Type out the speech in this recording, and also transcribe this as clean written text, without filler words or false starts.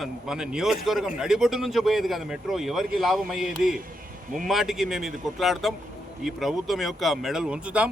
మన నియోజకవర్గం నడిబొడ్డు నుంచి పోయేది కదా మెట్రో, ఎవరికి లాభం అయ్యేది? ముమ్మాటికి మేము ఇది కొట్లాడతాం, ఈ ప్రభుత్వం యొక్క మెడలు ఉంచుతాం.